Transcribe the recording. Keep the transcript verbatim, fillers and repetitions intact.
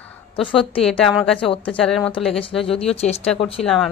তো সত্যি এটা আমার কাছে অত্যাচারের মতো লেগেছিলো, যদিও চেষ্টা করছিলাম।